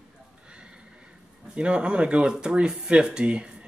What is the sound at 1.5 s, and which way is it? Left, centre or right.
Speech, centre.